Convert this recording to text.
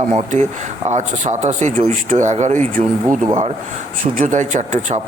মতে আজ 27শে জ্যৈষ্ঠ 11ই জুন বুধবার, সূর্যোদয় 4:56।